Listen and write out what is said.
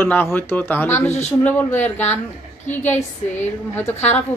না হয়তো তাহলে মানুষ শুনলে বলবে এর গান কি গাইছে, এরকম হয়তো খারাপও।